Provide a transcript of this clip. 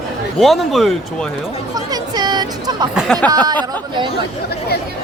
뭐 하는 걸 좋아해요? 컨텐츠 추천 받습니다. 여러분 여행 갈 때.